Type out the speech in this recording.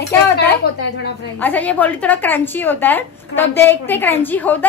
क्या होता है? होता है थोड़ा फ्राइज। अच्छा, ये बोल रही थोड़ा क्रंची होता है, तो अब देखते क्रंची होता।